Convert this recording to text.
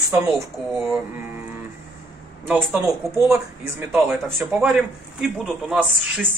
Установку полок из металла это все поварим. И будут у нас